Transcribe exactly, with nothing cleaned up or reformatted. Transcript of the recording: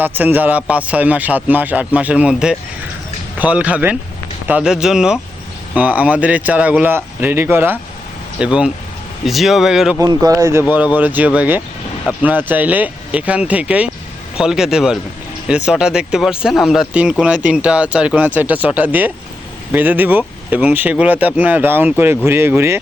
চাচ্ছেন যারা পাঁচ ছয় মাস, সাত মাস, আট মাসের মধ্যে ফল খাবেন, তাদের জন্য আমাদের এই চারাগুলা রেডি করা এবং জিও ব্যাগে রোপণ করা। এই যে বড় বড় জিও ব্যাগে আপনারা চাইলে এখান থেকেই ফল খেতে পারবেন। এই যে চটা দেখতে পাচ্ছেন, আমরা তিন কোনায় তিনটা, চার কোনায় চারটা চটা দিয়ে বেঁধে দিব এবং সেগুলোতে আপনার রাউন্ড করে ঘুরিয়ে ঘুরিয়ে।